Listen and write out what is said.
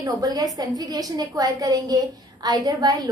Noble gas configuration acquire करेंगे, either by.